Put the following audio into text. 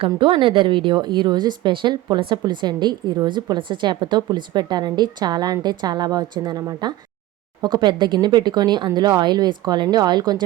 Come to another video. ఈరోజు special పులస పులుసు అండి. ఈరోజు పులస చేపతో పులుసు పెట్టానండి. చాలా అంటే చాలా బాగా వచ్చిందనమాట. ఒక పెద్ద గిన్నె పెట్టుకొని అందులో ఆయిల్ వేసుకోవాలండి. ఆయిల్ కొంచెం